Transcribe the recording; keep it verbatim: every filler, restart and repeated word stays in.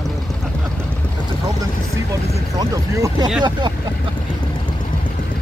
It's a problem to see what is in front of you. Yeah.